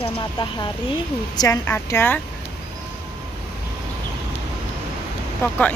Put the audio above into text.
Matahari, hujan ada. Pokoknya.